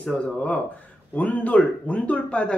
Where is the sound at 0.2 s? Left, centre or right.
Left.